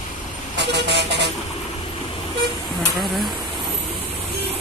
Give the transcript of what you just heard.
Agora.